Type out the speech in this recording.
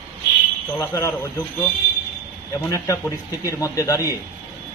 চলাফেরার অযোগ্য এমন একটা পরিস্থিতির মধ্যে দাঁড়িয়ে।